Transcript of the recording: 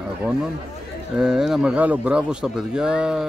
Αγώνων. Ένα μεγάλο μπράβο στα παιδιά.